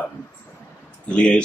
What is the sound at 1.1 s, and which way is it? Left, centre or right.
Speech, centre.